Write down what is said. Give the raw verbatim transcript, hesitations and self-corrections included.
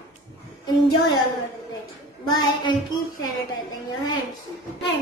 Enjoy your holiday. Bye and keep sanitizing your hands.